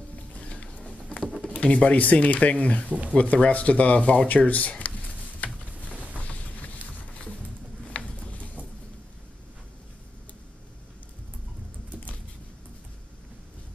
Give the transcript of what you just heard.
Anybody see anything with the rest of the vouchers?